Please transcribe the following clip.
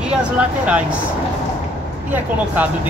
E as laterais. E é colocado